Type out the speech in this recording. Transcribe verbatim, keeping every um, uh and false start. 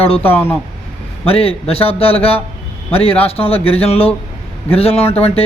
అడుగుతా ఉన్నాం. మరి దశాబ్దాలుగా మరి ఈ రాష్ట్రంలో గిరిజనులు గిరిజనులు ఉన్నటువంటి.